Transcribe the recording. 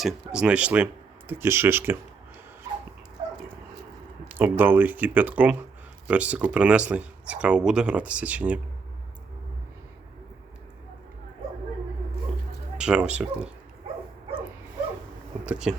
Знайшли такі шишки. Обдали їх кип'ятком, персику принесли. Цікаво, буде гратися чи ні. Ще ось такі.